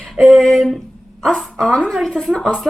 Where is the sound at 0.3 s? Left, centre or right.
Centre.